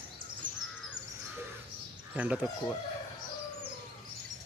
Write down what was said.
ఎండ తక్కువ.